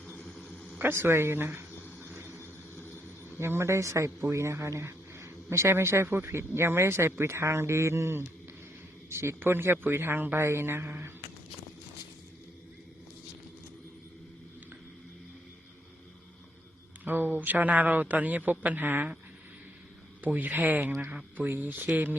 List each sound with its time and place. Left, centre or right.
0.8 s a woman's voice: right
1.8 s a sound: right
2.1 s vehicle: right
2.4 s vehicle: left
3.3 s a man's voice: right
9.4 s a woman's voice: right
10.3 s a woman's voice: right
17.0 s a man's voice: right
20.2 s a man's voice: right